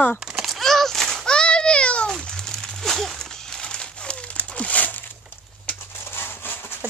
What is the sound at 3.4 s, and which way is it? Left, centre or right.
Crumpling, centre.